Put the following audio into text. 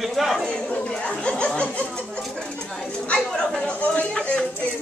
Ay, pero hoy.